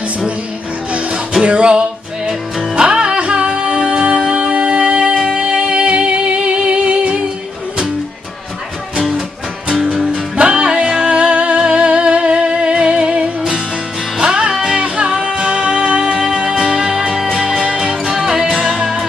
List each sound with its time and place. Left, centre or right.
1.4 s music: right
9.8 s music: centre
10.3 s music: right
14.2 s music: right